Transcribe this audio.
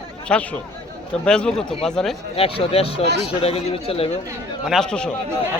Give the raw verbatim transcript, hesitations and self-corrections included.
সাতশো। তো বেচবো কত বাজারে? একশো, দেড়শো, দুইশো টাকা কেজি বেচে লাগবো। মানে আটশো।